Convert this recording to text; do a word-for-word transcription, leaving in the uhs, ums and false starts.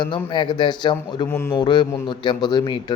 നിന്നും ഏകദേശം ഒരു മുന്നൂറ് മുന്നൂറ്റമ്പത് മീറ്റർ.